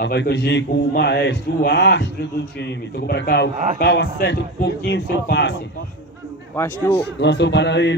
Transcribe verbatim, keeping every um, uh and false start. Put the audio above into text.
Lá vai Canjico, o maestro, o astro do time. Tocou para cá, o Cal acerta um pouquinho seu passe. Eu acho que o... Lançou para ele.